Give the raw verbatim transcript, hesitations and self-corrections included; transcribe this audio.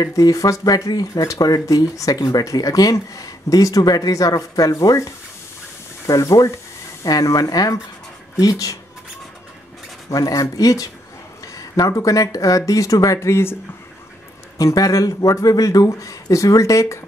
The first battery, let's call it the second battery. Again, these two batteries are of twelve volt, twelve volt and one amp each, one amp each. Now to connect uh, these two batteries in parallel, what we will do is we will take